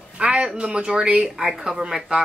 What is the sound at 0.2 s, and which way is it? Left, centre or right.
Speech, right.